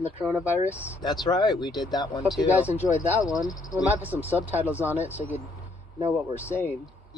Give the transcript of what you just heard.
The coronavirus. That's right, we did that one too. Hope you guys enjoyed that one. We might put some subtitles on it so you could know what we're saying.